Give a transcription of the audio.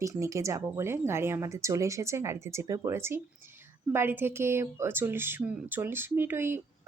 পিকনিকে যাব বলে গাড়ি আমাদের চলে এসেছে, গাড়িতে চেপে পড়েছি। বাড়ি থেকে 40 মিনিট ওই।